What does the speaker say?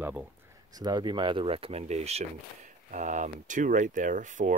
Level. So that would be my other recommendation. Two right there for.